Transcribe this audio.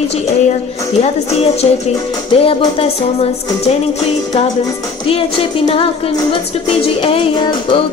PGAL, the other's DHAP. They are both isomers containing 3 carbons. DHAP now converts to PGAL. Both